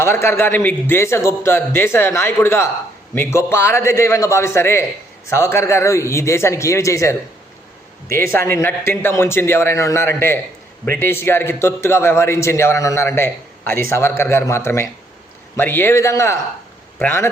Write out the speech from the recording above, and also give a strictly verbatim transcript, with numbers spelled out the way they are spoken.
సావర్కర్ గారిని మీ దేశ గొప్ప దేశ నాయకుడిగా, మీ గొప్ప ఆరాధ్య దైవంగా భావిస్తారే, సావర్కర్ గారు ఈ దేశానికి ఏమి చేశారు? దేశాన్ని నట్టింట ముంచింది ఎవరైనా ఉన్నారంటే, బ్రిటిష్ గారికి తొత్తుగా వ్యవహరించింది ఎవరైనా ఉన్నారంటే అది సావర్కర్ గారు మాత్రమే. మరి ఏ విధంగా ప్రాణ